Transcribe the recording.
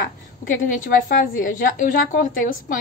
O que que a gente vai fazer? Eu já cortei os pães.